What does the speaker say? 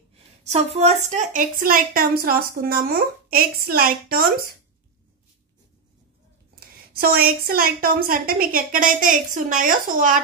So first x like terms రాసుకుందాము. X like terms. So x like terms అంటే మీకు ఎక్కడైతే X ఉన్నాయో so ఆ